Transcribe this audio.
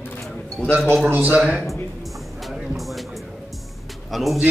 उधर को प्रोड्यूसर हैं अनूप जी।